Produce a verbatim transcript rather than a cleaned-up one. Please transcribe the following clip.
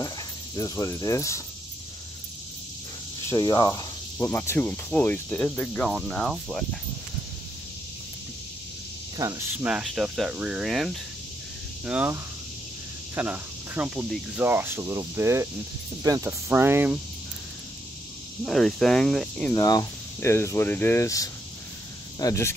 It is what it is. Show y'all what my two employees did. They're gone now, but kind of smashed up that rear end. You know, kind of crumpled the exhaust a little bit and bent the frame. Everything, you know, it is what it is. I just